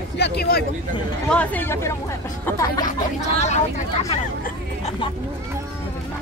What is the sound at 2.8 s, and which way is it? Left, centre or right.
Speech, left.